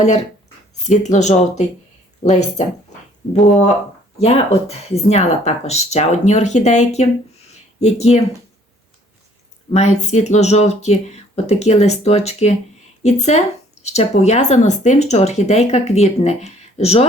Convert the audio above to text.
Колір світло-жовтий листя. Бо я от зняла також ще одні орхідейки, які мають світло-жовті отакі листочки. І це ще пов'язано з тим, що орхідейка квітне.